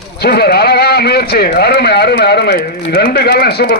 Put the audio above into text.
Super, அழகான முயற்சி. அருமை அருமை அருமை. ரெண்டு காலம் சூப்பர்.